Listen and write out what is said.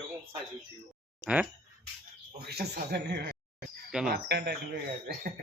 হ্যাঁ, কেন? মাঝখানটা ঢুকে গেছে।